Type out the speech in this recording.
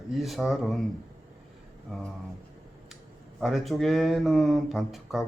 이 사활은 아래쪽에는 반특.